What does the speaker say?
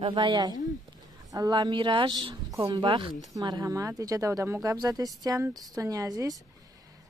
Ваяй ламираж комбахт, марҳамат. Иҷа да одамо гап задестиян, дӯстони азиз.